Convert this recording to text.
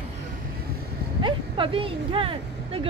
哎，爸比，你看那个。